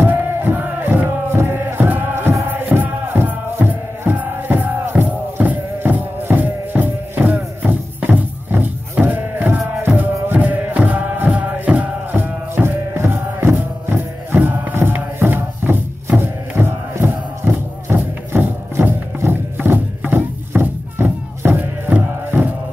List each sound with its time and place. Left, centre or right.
0.0 s music: right